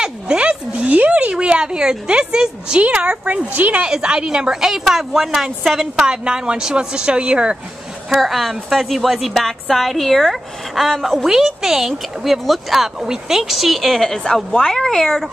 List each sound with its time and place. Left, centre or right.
0.0 s a sound: right
2.8 s speech: right
3.8 s a woman's voice: centre
5.9 s speech: centre
8.2 s a woman's voice: centre
11.2 s a woman's voice: centre
13.9 s a woman's voice: centre